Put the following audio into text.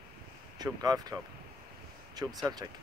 Tuam Golf Club, Tuam Celtic.